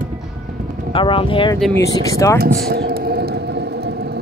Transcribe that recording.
Around here the music starts.